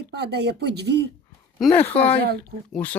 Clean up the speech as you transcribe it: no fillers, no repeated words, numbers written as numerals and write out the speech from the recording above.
Падає по дві Нехай. Сажалку. У.